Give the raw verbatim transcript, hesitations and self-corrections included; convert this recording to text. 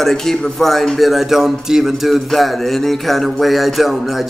To keep it fine, but I don't even do that any kind of way. I don't. I